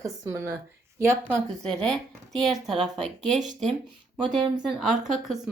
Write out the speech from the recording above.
Kısmını yapmak üzere diğer tarafa geçtim. Modelimizin arka kısmı.